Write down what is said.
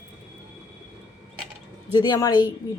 যদি আমার এই